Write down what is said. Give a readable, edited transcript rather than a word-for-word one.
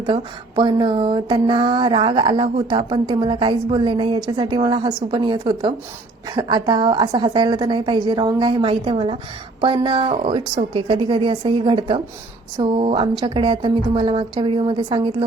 होतं, पण त्यांना राग आला होता, पण ते मला काहीच बोलले नाही. याच्यासाठी मला हसू पण येत होतं. आता असं हसायला तर नाही पाहिजे, रॉंग आहे माहीत आहे मला, पण it's okay, कधी कधी असंही घडतं. सो आमच्याकडे आता मी तुम्हाला मागच्या व्हिडिओमध्ये सांगितलं.